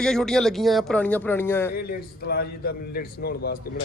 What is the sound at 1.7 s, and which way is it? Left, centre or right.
A man's voice, left.